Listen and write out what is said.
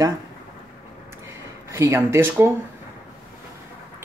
Gigantesco.